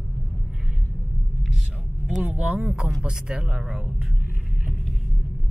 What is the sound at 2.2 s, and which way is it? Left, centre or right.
Speech, right.